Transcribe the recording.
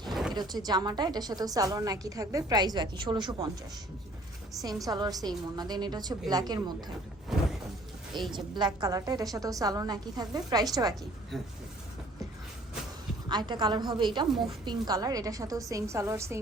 এটা হচ্ছে জামাটা, এটার সাথেও সালোয়ার একই থাকবে, প্রাইসও একই 1650। সেম সালোয়ার সেম ওড়না। দেন এটা হচ্ছে ব্ল্যাকের মধ্যে, এই যে ব্ল্যাক কালারটা, এটার সাথেও সালোয়ার একই থাকবে, প্রাইসটাও একই। হ্যাঁ। আরেকটা কালার হবে এটা mauve pink colour, এটার সাথেও সেম সালোয়ার সেম।